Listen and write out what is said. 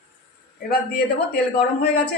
এবার দিয়ে দেবো, তেল গরম হয়ে গেছে।